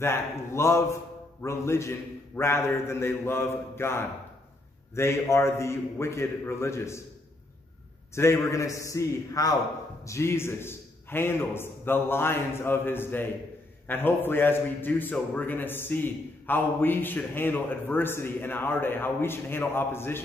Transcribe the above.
That love religion rather than they love God. They are the wicked religious. Today we're going to see how Jesus handles the lions of his day. And hopefully as we do so, we're going to see how we should handle adversity in our day, how we should handle opposition.